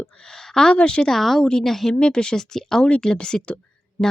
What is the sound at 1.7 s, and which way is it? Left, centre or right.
Speech, centre.